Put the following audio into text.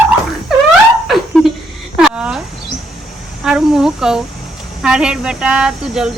હારું, હું કહું, હાર હેડ બેટા, તું જલ્દી.